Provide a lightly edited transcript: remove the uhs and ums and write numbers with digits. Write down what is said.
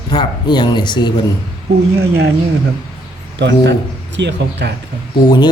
ภาพอีหยังนี่ชื่อเพิ่น ปู่เยอย่าเยอครับ ตอนตัดเคียเขากาดครับ ปู่เย